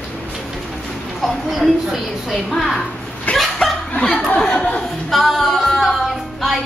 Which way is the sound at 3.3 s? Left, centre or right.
Left.